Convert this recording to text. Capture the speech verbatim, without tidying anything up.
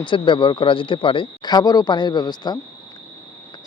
ব্যবহার করা যেতে পারে। খাবার ও পানির ব্যবস্থা।